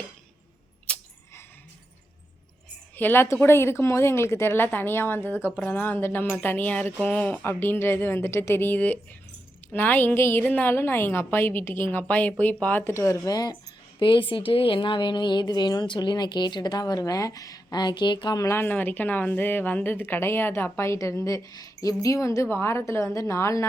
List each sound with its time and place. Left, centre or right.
0.9 s a sound: centre
2.9 s a woman's voice: left
12.8 s speech: left
13.3 s speech: left
14.0 s a woman's voice: left
18.5 s a woman's voice: left
21.2 s speech: left